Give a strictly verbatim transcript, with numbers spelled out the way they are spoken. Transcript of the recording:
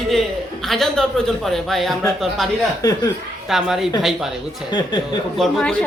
যে আজান দেওয়ার প্রয়োজন পড়ে, ভাই আমরা তো আর পারি না, তা আমার এই ভাই পারে, বুঝছেন? তো খুব গর্ব করি।